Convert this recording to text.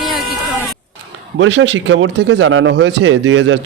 আর কি। বরিশাল শিক্ষা বোর্ড থেকে জানানো হয়েছে, 2000।